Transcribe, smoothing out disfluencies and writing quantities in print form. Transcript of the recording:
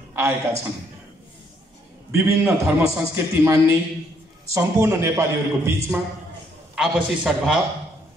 आएका छन्। विभिन्न धर्म संस्कृति मान्ने सम्पूर्ण नेपालीहरूको बीचमा आपसी सद्भाव।